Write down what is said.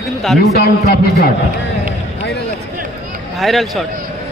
New Town traffic guard. Viral shot.